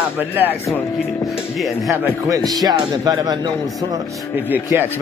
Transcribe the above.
Relax, huh? Yeah, and have a quick shower and powder my nose, huh? If you catch.